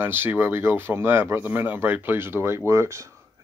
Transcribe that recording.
And see where we go from there. But at the minute I'm very pleased with the way it works.